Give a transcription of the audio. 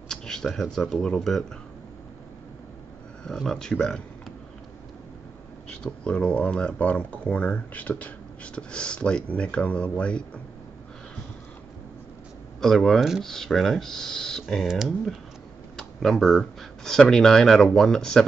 Just a heads up a little bit. Not too bad. Just a little on that bottom corner. Just a slight nick on the white. Otherwise, very nice. And number 79 out of 179.